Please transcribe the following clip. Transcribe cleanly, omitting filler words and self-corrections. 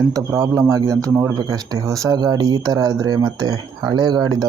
ಎಂತ ಪ್ರಾಬ್ಲಮ್ ಆಗಿದೆ ಅಂತ ನೋಡಬೇಕಷ್ಟೇ. ಹೊಸ ಗಾಡಿ ಈ ಥರ ಆದರೆ ಮತ್ತೆ ಹಳೆ ಗಾಡಿದ.